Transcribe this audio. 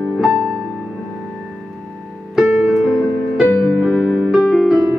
(no speech)